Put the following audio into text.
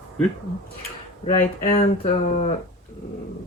Right, and.